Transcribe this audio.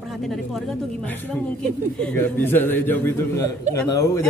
Perhatian dari keluarga tuh gimana sih, Bang, mungkin? Nggak bisa saya jawab itu, nggak tahu.